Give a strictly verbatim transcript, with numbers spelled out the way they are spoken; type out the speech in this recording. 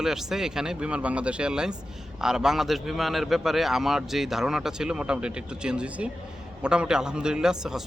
আসছে এখানে বিমান বাংলাদেশ এয়ারলাইন্স। আর বাংলাদেশ বিমানের ব্যাপারে আমার যেই ধারণাটা ছিল মোটামুটি এটা একটু চেঞ্জ হয়েছে। মোটামুটি আলহামদুলিল্লাহ।